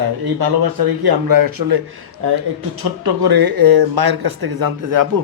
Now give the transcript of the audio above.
এই ভালোবাসা রেখে আমরা আসলে একটু ছোট্ট করে মায়ের কাছ থেকে জানতে চাই। আপু।